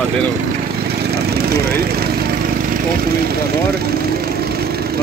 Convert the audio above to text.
Fazendo a pintura aí. Concluímos agora.